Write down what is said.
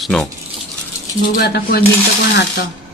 No. बघू आता कोण जिंकतं, कोण हारतं.